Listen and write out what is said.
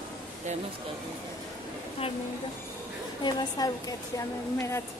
და იმას გაგიღეთ. არ მინდა. ევას არ უკეთია მე რაც.